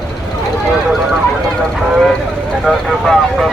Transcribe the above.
এটা জন্য আমরা।